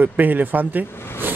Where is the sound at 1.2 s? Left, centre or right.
Right.